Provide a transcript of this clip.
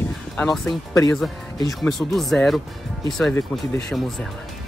A nossa empresa, que a gente começou do zero, e você vai ver como é que deixamos ela.